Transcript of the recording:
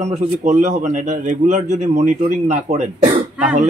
আমরা শুধু করলে হবে না, এটা রেগুলার যদি মনিটরিং না করেন তাহলে।